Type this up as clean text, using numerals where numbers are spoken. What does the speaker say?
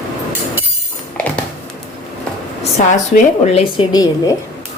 ಸಾಸಿವೆ, ಒಳ್ಳೆ ಸಿಡಿಯಲ್ಲಿ.